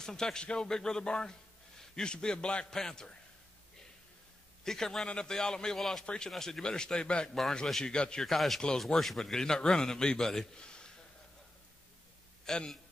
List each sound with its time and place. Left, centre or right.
0.0 s a man's voice: centre
4.6 s a man's voice: centre
6.0 s a man's voice: centre
6.3 s a man's voice: centre
6.6 s a man's voice: centre
7.6 s a man's voice: centre
7.9 s a man's voice: left
8.3 s speech: centre
8.5 s a man's voice: centre
8.8 s a man's voice: centre
10.6 s a sound: left
12.5 s a man's voice: centre